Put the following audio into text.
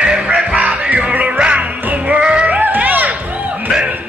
Everybody all around the world.